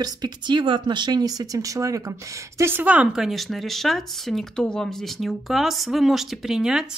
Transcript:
Перспективы отношений с этим человеком. Здесь вам, конечно, решать, никто вам здесь не указ. Вы можете принять.